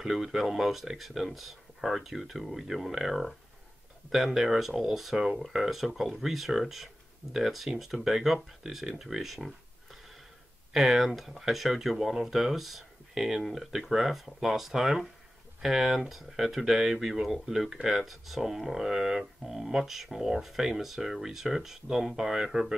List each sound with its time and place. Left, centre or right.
0.0 s speech: centre